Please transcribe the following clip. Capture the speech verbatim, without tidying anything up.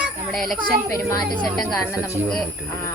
നമ്മുടെ ഇലക്ഷൻ പെരുമാറ്റച്ചട്ടം കാരണം നമുക്ക്. സജീവമായിട്ടുണ്ട്.